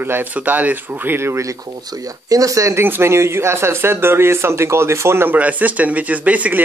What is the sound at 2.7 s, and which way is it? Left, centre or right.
Speech, right.